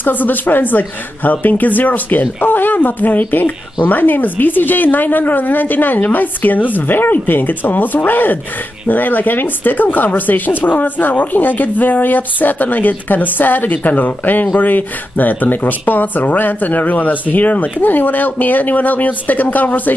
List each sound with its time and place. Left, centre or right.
0.0 s speech: left